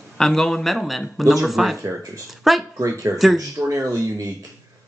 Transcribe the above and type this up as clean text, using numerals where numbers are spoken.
I'm going Metal Men with number Those are great 5. characters. Right. Great characters. They're extraordinarily unique.